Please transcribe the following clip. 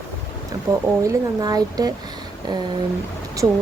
അപ്പോൾ ഓയിൽ നന്നായിട്ട്.